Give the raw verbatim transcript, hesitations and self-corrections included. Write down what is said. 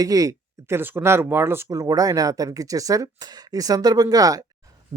అడిగి తెలుసుకున్నారు. మోడల్ స్కూల్ను కూడా ఆయన తనిఖీ చేశారు. ఈ సందర్భంగా.